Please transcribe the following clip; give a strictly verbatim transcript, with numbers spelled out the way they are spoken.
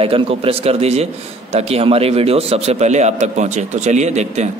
Icon को press कर दीजिए ताकि हमारी वीडियो सबसे पहले आप तक पहुंचे। तो चलिए देखते हैं।